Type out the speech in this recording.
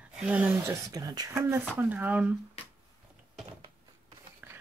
And then I'm just gonna trim this one down.